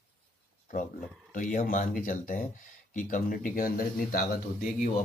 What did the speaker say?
Problem. तो ये हम मान के चलते हैं कि कम्युनिटी के अंदर इतनी ताकत होती है कि वो।